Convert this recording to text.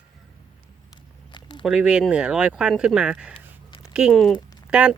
บริเวณเหนือรอยควันขึ้นมา กิ่งก้าน